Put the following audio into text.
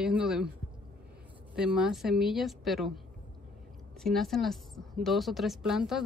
Lleno de más semillas, pero si nacen las dos o tres plantas.